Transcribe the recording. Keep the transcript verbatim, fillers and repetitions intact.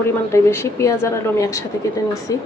পরিমাণটাই বেশি। পেঁয়াজ আর আলু আমি একসাথে কেটে নিছি।